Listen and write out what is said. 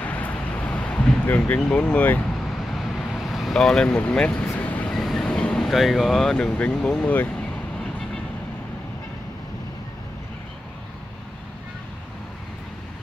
Đường kính 40, đo lên 1 mét. Cây có đường kính 40.